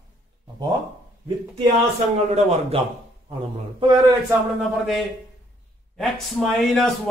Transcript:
അപ്പോ വ്യത്യാസങ്ങളുടെ വർഗം ആണ് നമ്മൾ. ഇപ്പൊ വേറെ എക്സാമ്പിൾ എന്താ പറഞ്ഞേ? X minus.